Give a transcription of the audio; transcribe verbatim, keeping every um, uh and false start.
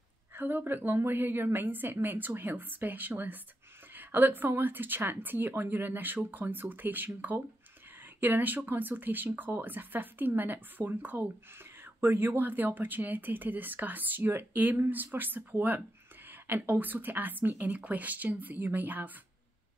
Hello, Brooke Longmore here, your mindset mental health specialist. I look forward to chatting to you on your initial consultation call. Your initial consultation call is a fifteen minute phone call where you will have the opportunity to discuss your aims for support and also to ask me any questions that you might have.